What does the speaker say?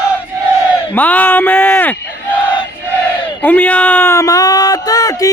મા અમે ઉમિયા માતા કી.